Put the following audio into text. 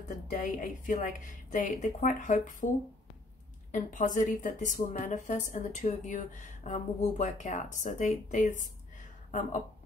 The day, I feel like they're quite hopeful and positive that this will manifest and the two of you will work out. So there's